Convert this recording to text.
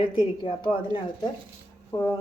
പഴുത്തിരിക്കുക. അപ്പോൾ അതിനകത്ത്.